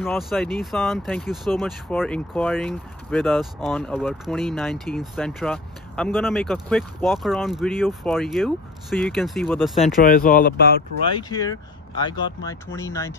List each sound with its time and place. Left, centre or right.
0.0 s speech: centre
10.0 s speech: left
11.1 s speech: centre